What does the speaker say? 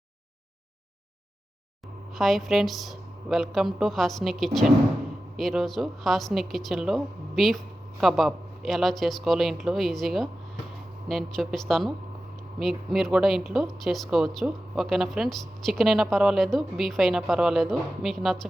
Hi friends, welcome to Hasini kitchen. ఈరోజు హాసిని కిచెన్లో beef kebab ఎలా చేసుకోవాలో ఇంట్లో ఈజీగా నేను చూపిస్తాను. మీరు కూడా ఇంట్లో చేసుకోవచ్చు. ఓకేనా ఫ్రెండ్స్? చికెన్ అయినా పర్వాలేదు, బీఫ్ అయినా పర్వాలేదు. మీకు నచ్చ.